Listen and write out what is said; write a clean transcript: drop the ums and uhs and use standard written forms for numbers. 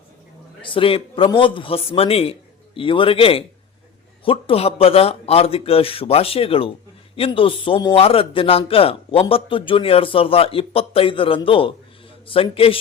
ಶ್ರೀ ಪ್ರಮೋದ್ ಹೊಸ್ಮನಿ ಇವರಿಗೆ ಹುಟ್ಟುಹಬ್ಬದ ಹಾರ್ದಿಕ ಶುಭಾಶಯಗಳು. ಇಂದು ಸೋಮವಾರ ದಿನಾಂಕ 9 ಜೂನ್ 2025ರಂದು ಸಂಕೇಶ್.